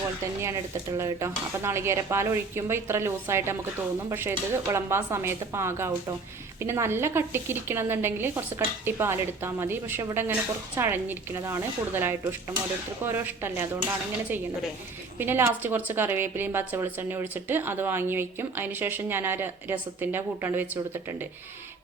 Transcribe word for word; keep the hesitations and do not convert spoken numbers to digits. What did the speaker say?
പോലെ തന്നെയാണ് എടുത്തിട്ടുള്ളത് കേട്ടോ. അപ്പോൾ നാളികേരപ്പാൽ ഒഴിക്കുമ്പോൾ ഇത്ര ലൂസായിട്ട് നമുക്ക് തോന്നും, പക്ഷേ ഇത് വിളമ്പാൻ സമയത്ത് പാകാവും കേട്ടോ. പിന്നെ നല്ല കട്ടിക്കിരിക്കണം എന്നുണ്ടെങ്കിൽ കുറച്ച് കട്ടി പാലെടുത്താൽ മതി. പക്ഷേ ഇവിടെ ഇങ്ങനെ കുറച്ച് അഴഞ്ഞിരിക്കുന്നതാണ് കൂടുതലായിട്ടും ഇഷ്ടം. ഓരോരുത്തർക്കും ഓരോ ഇഷ്ടമല്ലേ, അതുകൊണ്ടാണ് ഇങ്ങനെ ചെയ്യുന്നത്. പിന്നെ ലാസ്റ്റ് കുറച്ച് കറിവേപ്പിലയും പച്ച വെളിച്ചെണ്ണ ഒഴിച്ചിട്ട് അത് വാങ്ങി വയ്ക്കും. അതിന് ശേഷം ഞാൻ ആ രസത്തിന്റെ കൂട്ടാണ്ട് വെച്ച് കൊടുത്തിട്ടുണ്ട്.